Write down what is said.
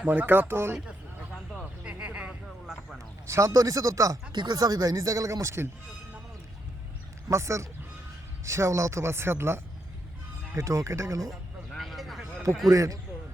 মানে কাতল। শান্ত নিচে তোরতা কি করে চাবি ভাই, নিচে গেলে মুশকিল। মাছের শেওলা অথবা সেদলা এটাও কেটে গেল পুকুরের।